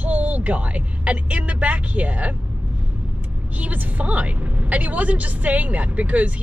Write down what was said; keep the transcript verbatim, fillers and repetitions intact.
Tall guy. And in the back here, he was fine. And he wasn't just saying that because he